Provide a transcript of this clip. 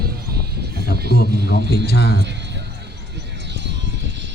นะครับร่วมร้องเพลงชาติ